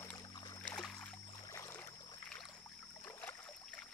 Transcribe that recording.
(no speech)